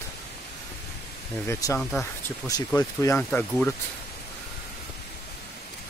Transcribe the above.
E veçanta që po shikoj këtu janë këta gurët.